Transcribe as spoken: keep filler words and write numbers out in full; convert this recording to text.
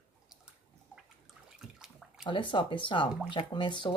Olha só, pessoal, já começou.